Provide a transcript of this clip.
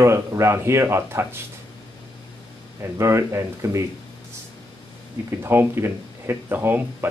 Around here are touched, and can be, you can hit the home, but.